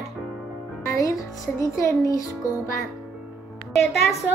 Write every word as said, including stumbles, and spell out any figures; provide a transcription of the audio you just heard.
Parir se dice niscobar. Taso.